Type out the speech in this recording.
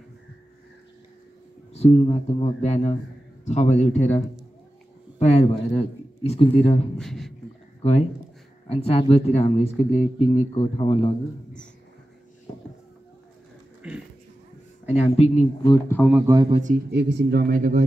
सुरुमा त म बिहान 6 बजे उठेर तयार भएर स्कुलतिर गएँ। अनि 7 बजीतिर हाम्रो स्कुलले पिकनिकको ठाउँमा लग्यो। अनि हामी पिकनिकको ठाउँमा गएपछि एकैछिन रमाइलो गऱ्यौँ।